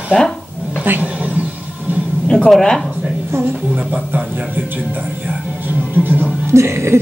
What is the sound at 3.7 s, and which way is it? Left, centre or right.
Speech, right.